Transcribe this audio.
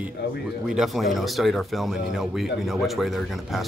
We definitely studied our film, and we know which way they're going to pass.